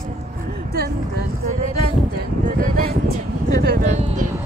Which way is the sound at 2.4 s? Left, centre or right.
Right.